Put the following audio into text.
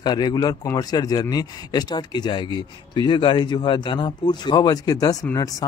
का regular commercial journey start की जाएगी। तो ये गाड़ी जो है दानापुर 6:10